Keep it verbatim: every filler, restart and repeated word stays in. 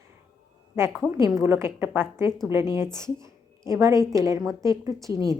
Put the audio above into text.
দেখো, ডিমগুলোকে একটা পাত্রে তুলে নিয়েছি। এবার এই তেলের মধ্যে একটু চিনি।